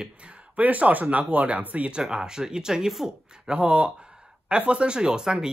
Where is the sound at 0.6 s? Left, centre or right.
Right.